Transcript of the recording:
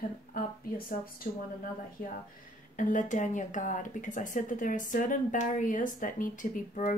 up yourselves to one another here and let down your guard, because I said that there are certain barriers that need to be broken.